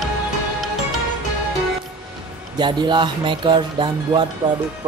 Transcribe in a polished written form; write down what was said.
Jadilah maker dan buat produk.